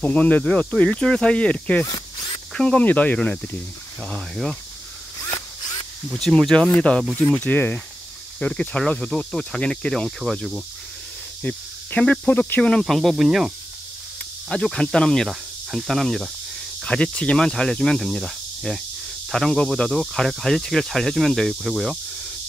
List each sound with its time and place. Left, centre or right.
0.0 s speech: centre
1.9 s a sound: left
2.5 s speech: centre
6.1 s speech: centre
7.2 s speech: left; by 10.6 s centre
11.4 s speech: centre
12.8 s speech: centre
14.5 s speech: centre
16.8 s speech: centre